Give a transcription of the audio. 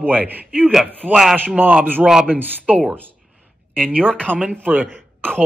You got flash mobs robbing stores. And you're coming for